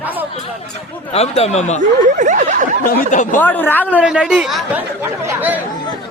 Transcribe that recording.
அமிதாப் மாமா. போடு ராகுல் ரெண்டு அடி.